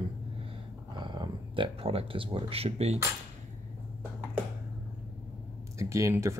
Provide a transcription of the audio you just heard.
That product is what it should be. Again, different.